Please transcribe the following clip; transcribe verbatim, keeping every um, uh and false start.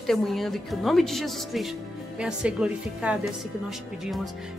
Testemunhando e que o nome de Jesus Cristo venha a ser glorificado. É assim que nós te pedimos.